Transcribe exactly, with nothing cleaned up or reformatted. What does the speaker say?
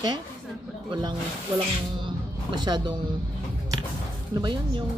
Okay? Walang, walang masyadong, ano ba yun? Yung